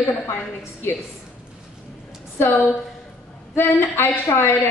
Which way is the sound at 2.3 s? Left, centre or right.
Left.